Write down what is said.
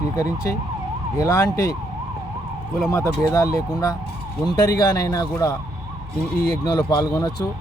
స్వీకరించి ఎలాంటి కులమత భేదాలు లేకుండా ఒంటరిగానైనా కూడా ఈ యజ్ఞంలో పాల్గొనవచ్చు.